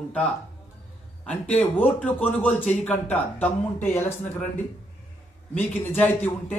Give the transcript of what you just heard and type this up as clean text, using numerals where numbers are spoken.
అంటే ఓట్లు కొనుగోలు చేయకంట దమ్ముంటే ఎలక్షన్కి రండి, మీకు నిజాయితీ ఉంటే.